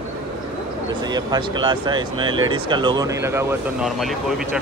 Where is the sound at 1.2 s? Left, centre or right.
Centre.